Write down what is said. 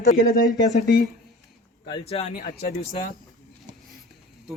केलं जाईल त्यासाठी. कालच्या आणि आजच्या दिवसात.